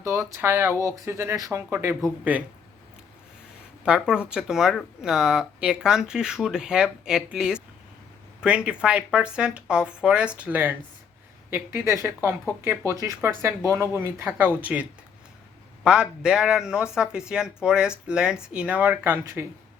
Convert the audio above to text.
ছায়া ও অক্সিজেনের সংকটে ভুগবে। তারপর হচ্ছে তোমার, a country should have at least 25% of forest lands. একটি দেশে কমপক্ষে 25% বনভূমি থাকা উচিত। But there are no sufficient forest lands in our country.